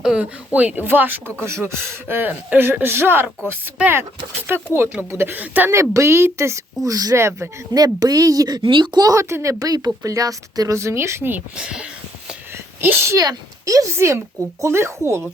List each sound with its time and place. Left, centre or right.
0.0 s speech: centre
0.5 s speech: right
1.5 s speech: right
4.4 s speech: right
5.7 s speech: right
9.3 s speech: right
10.0 s speech: right
10.8 s speech: right
11.5 s speech: centre
12.8 s speech: right
13.1 s speech: right
13.9 s speech: right